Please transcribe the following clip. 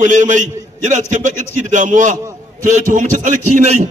Mai yana cikin baƙin ciki da damuwa, to ya tuhumci tsarki nai.